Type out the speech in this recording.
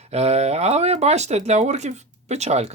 Але бачите, для орків печалька.